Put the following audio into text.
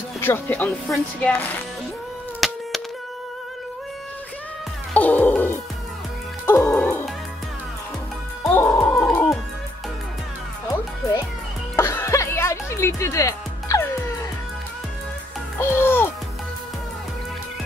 Drop it on the front again. Oh! Oh! Oh! That was quick. I actually did it. Oh!